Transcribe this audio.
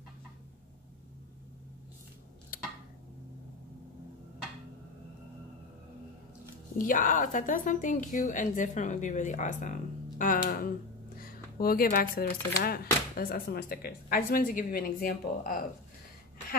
Y'all, I thought something cute and different would be really awesome. We'll get back to the rest of that. Let's add some more stickers. I just wanted to give you an example of